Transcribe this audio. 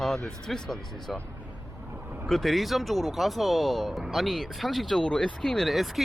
아, 네, 스트레스 받네 진짜. 그 대리점 쪽으로 가서, 아니 상식적으로 SK면 SK.